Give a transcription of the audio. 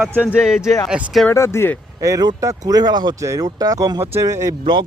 পাচ্ছেন যে এই যে এক্সকেভেটর দিয়ে এই রোডটা খুঁড়ে ফেলা হচ্ছে, এই রোডটা কম হচ্ছে, এই ব্লক।